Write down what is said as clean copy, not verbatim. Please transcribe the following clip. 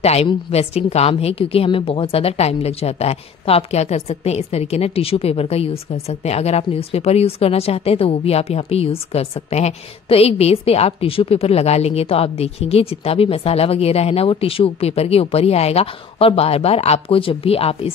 Time wasting काम है क्योंकि हमें बहुत ज़्यादा टाइम लग जाता है। तो आप क्या कर सकते हैं, इस तरीके ना टिश्यू पेपर का यूज़ कर सकते हैं। अगर आप न्यूज़पेपर यूज़ करना चाहते हैं तो वो भी आप यहाँ पे यूज़ कर सकते हैं। तो एक बेस पे आप टिश्यू पेपर लगा लेंगे तो आप देखेंगे जितना भी मसाला वगैरह है ना वो टिश्यू पेपर के ऊपर ही आएगा और बार बार आपको जब भी आप इस